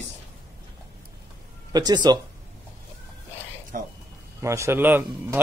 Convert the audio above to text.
2500। हाँ। माशाल्लाह।